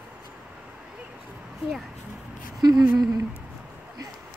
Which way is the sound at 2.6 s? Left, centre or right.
Right.